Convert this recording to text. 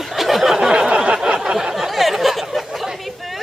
Cook me food.